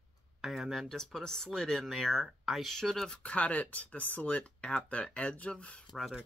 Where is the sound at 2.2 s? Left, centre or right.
Centre.